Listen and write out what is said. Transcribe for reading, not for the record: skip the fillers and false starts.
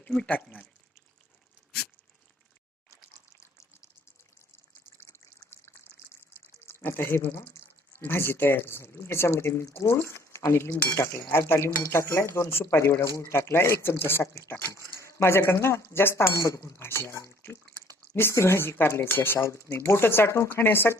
मी टाकणार आहे. आता हे बघा, भाजी तयार झाली. ह्याच्यामध्ये मी गूळ आणि लिंबू टाकलाय, अर्धा लिंबू टाकलाय, 2 सुपारी एवढा गूळ टाकलाय, 1 चमचा साखर टाकली. माझ्याकडनं जास्त आंबट गोड भाजी आवडते, नुसती भाजी कारल्याची अशी आवडत नाही. बोटं चाटून खाण्यासारखी.